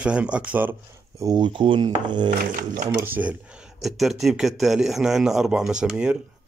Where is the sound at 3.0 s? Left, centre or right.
Right.